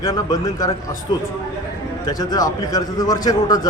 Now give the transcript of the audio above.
सगळ्यांना बंधनकारक असतोच. त्याच्यात जर अपील करायचं तर वरच्या कोर्टात.